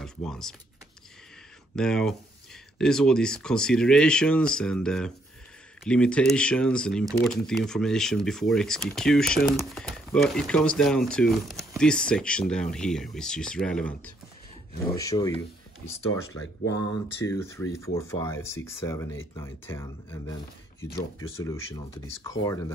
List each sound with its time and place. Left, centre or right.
0.0 s speech: centre
1.8 s speech: centre
16.6 s speech: left
17.2 s speech: centre